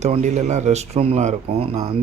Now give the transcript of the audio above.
வண்டியிலலாம் rest ரூம்லாம் இருக்கும். நான் அந்த